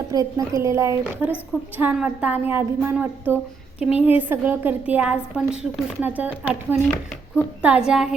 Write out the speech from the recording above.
प्रयत्न केलेला आहे. खरंच खूप छान वाटतं आणि अभिमान वाटतो की मी हे सगळं करते. आज पण श्रीकृष्णाच्या आठवणी खूप ताज्या आहेत.